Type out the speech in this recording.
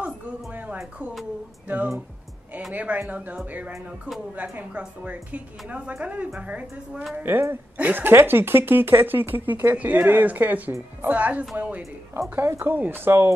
Was Googling like cool, dope, and everybody know dope, everybody know cool, but I came across the word Kicky, and I was like, I never even heard this word. Yeah, it's catchy, kicky, catchy, kicky, catchy. Yeah. It is catchy. So I just went with it. Okay, cool. Yeah. So